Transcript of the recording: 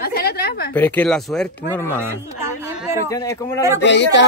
Pero es que la suerte, normal. Sí, está bien, pero Es como la lotería.